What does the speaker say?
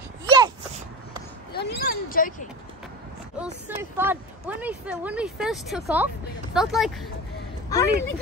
Yes! You're not joking. It was so fun. When we first took off, felt like.